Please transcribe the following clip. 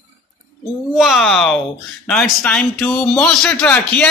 Wow! Now it's time to monster truck.